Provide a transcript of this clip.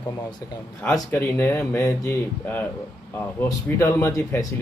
આપવામાં આવશે કામ? ખાસ કરીને મેં જે હોસ્પિટલમાં જે ફેસિલિટી.